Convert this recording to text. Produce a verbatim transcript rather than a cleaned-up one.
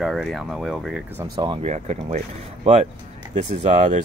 Already on my way over here because I'm so hungry I couldn't wait. But this is uh, there's.